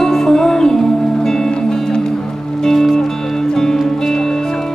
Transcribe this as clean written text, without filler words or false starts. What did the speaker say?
敷衍。